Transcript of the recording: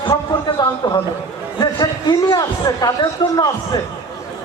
সম্পর্কে জানতে হবে যে সে কি নিয়ে আসছে, কাদের জন্য আসছে।